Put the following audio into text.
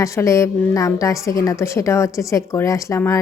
আসলে নামটা আসছে কিনা, তো সেটা হচ্ছে চেক করে আসলাম। আর